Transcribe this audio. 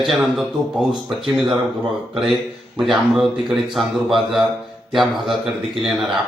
त्याच्यानंतर तो पाऊस पश्चिम विदर्भाकडे म्हणजे अमरावतीकडे, चांदूर बाजार त्या भागाकडे देखील येणार आहे.